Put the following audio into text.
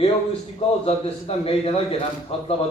Beyoğlu İstiklal Caddesi'nde meydana gelen patlamada.